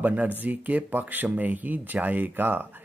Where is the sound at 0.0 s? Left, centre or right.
Right.